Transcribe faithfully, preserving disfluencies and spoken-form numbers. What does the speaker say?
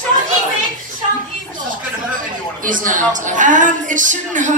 Is this going to hurt anyone? He's not. Um, it shouldn't hurt.